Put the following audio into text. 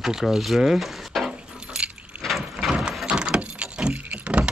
Pokażę.